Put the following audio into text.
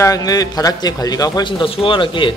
바닥재 관리가 훨씬 더 수월하게.